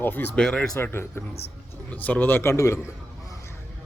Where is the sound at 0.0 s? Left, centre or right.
Left.